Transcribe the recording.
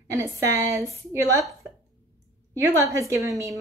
And it says, your love has given me